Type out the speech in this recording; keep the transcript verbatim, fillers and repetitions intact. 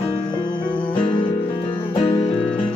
(no speech)